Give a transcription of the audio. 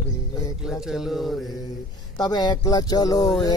একলা চলো রে, তবে একলা চলো।